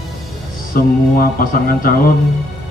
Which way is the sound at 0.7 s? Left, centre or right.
Left.